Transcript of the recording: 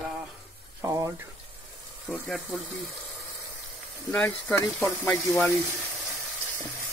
Salt. So that will be nice curry for my Diwali.